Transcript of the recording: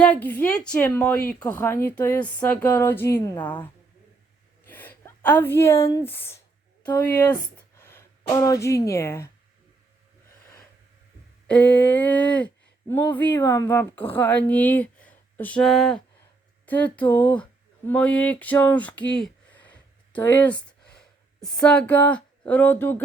Jak wiecie, moi kochani, to jest saga rodzinna. A więc to jest o rodzinie. Mówiłam wam, kochani, że tytuł mojej książki to jest Saga rodu.